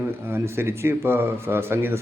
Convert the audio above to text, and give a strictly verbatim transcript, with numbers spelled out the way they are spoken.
അനുസരിച്ച് ഇപ്പോൾ സംഗീത.